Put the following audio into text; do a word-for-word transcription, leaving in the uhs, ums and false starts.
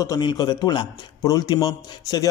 Atotonilco de Tula. Por último, se dio